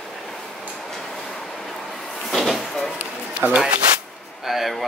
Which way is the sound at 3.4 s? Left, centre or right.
Right.